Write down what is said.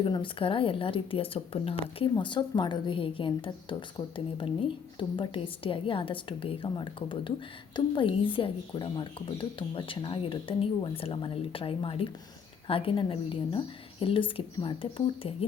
ನಮಸ್ಕಾರ. ಎಲ್ಲ ರೀತಿಯ ಸೊಪ್ಪನ್ನು ಹಾಕಿ ಮೊಸೊಪ್ಪು ಮಾಡೋದು ಹೇಗೆ ಅಂತ ತೋರಿಸ್ಕೊಡ್ತೀನಿ ಬನ್ನಿ. ತುಂಬ ಟೇಸ್ಟಿಯಾಗಿ ಆದಷ್ಟು ಬೇಗ ಮಾಡ್ಕೋಬೋದು, ತುಂಬ ಈಸಿಯಾಗಿ ಕೂಡ ಮಾಡ್ಕೋಬೋದು, ತುಂಬ ಚೆನ್ನಾಗಿರುತ್ತೆ. ನೀವು ಒಂದ್ಸಲ ಮನೇಲಿ ಟ್ರೈ ಮಾಡಿ. ಹಾಗೆ ನನ್ನ ವಿಡಿಯೋನ ಎಲ್ಲೂ ಸ್ಕಿಪ್ ಮಾಡದೆ ಪೂರ್ತಿಯಾಗಿ.